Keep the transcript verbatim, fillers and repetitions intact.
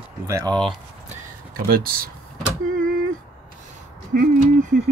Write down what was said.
There are cupboards.